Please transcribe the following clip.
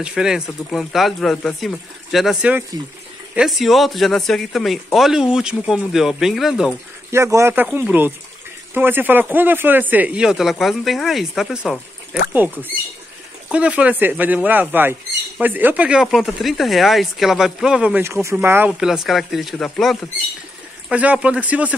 A diferença do plantado do lado pra cima, já nasceu aqui. Esse outro já nasceu aqui também. Olha o último como deu, ó, bem grandão. E agora tá com broto. Então aí você fala, quando vai florescer? E outra, ela quase não tem raiz, tá, pessoal? É poucas. Quando vai florescer, vai demorar? Vai. Mas eu paguei uma planta R$ 30, que ela vai provavelmente confirmar algo pelas características da planta. Mas é uma planta que se você